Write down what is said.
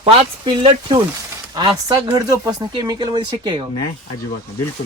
पाच पिल्ल ठेवून असा घड जोपासणं केमिकल मध्ये शक्य आहे का? नाही, अजिबात नाही, बिलकुल.